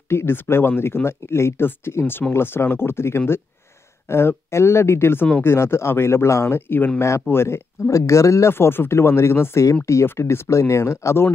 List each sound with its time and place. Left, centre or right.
0.1 s speech: left
7.0 s speech: left
7.2 s speech: left
8.5 s speech: left